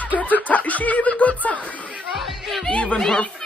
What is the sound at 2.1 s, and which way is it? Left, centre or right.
Music, centre.